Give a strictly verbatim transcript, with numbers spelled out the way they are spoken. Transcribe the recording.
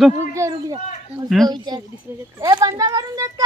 रुक जा, रुक जा. हम्म? ए, बंद करून देत का?